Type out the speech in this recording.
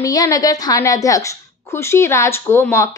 मियां नगर थाना अध्यक्ष खुशी राज को मौके।